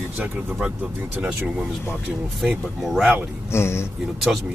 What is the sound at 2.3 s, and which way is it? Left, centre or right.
Speech, centre.